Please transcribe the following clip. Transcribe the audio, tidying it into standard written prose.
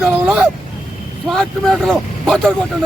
Smart మీటర్లు బద్దలు కొట్టండి.